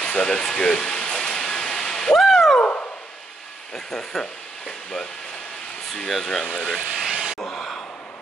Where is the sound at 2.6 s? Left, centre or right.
Left.